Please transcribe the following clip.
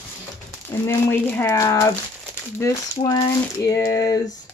And then we have, this one is